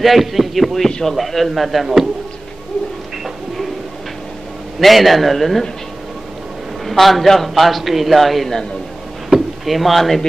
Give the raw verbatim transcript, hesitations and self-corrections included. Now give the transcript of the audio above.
Diyeceksin ki bu iş ola, ölmeden olmaz. Neyle ölünür? Ancak aşk-ı ilahiyle ölünür. İmanı.